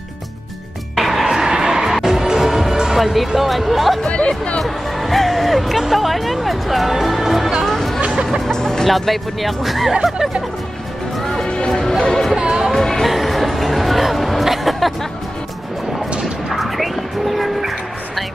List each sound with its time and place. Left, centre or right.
0.9 s music: centre
1.2 s a sound: centre
1.9 s music: centre
3.0 s speech: centre
4.0 s speech: left
4.6 s speech: centre
7.6 s music: centre
8.5 s speech: centre
8.8 s speech: centre
11.4 s music: left
12.4 s music: centre
12.7 s music: centre
13.0 s a sound: centre
16.4 s music: centre